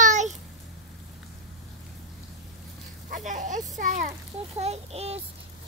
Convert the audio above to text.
Okay, it's Saya. The cake is.